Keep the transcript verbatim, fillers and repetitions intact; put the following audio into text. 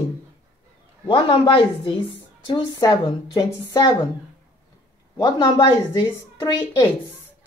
What number is this? Two seven, twenty-seven. What number is this? Three eight.